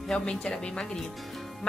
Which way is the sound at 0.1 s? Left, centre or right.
Centre.